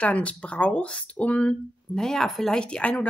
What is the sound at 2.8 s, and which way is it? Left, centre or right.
Speech, left.